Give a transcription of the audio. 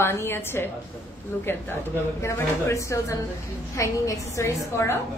বানিয়েছে। Look at that. এখানে আবার crystals and hanging accessories করা।